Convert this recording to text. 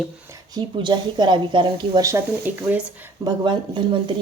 ही पूजाही करावी, कारण की वर्षातून एक वेळेस भगवान धन्वंतरी.